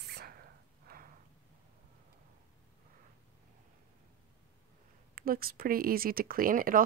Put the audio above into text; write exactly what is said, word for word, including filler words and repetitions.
Looks pretty easy to clean. It also